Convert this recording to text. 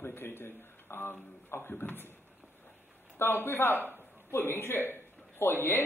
Complicated occupancy. 当规范不明确或严。